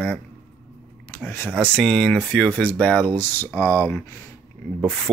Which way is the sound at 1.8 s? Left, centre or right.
Centre.